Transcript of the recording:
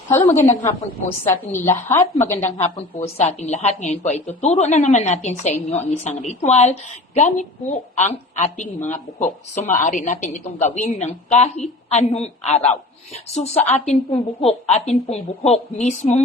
Hello, magandang hapon po sa ating lahat. Magandang hapon po sa ating lahat. Ngayon po ay tuturo na naman natin sa inyo ang isang ritual gamit po ang ating mga buhok. So maaari natin itong gawin ng kahit anong araw. So sa atin pong buhok, mismong